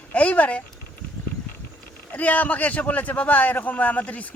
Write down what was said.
এইবারে রিয়া আমাকে এসে বলেছে, বাবা এরকম আমাদের স্কুল।